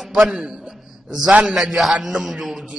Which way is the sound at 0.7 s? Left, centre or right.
Centre.